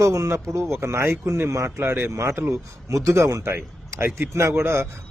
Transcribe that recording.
ఉన్నప్పుడు ఒక నాయకుడిని మాట్లాడే మాటలు ముద్దుగా ఉంటాయి. అవి తిట్టినా కూడా.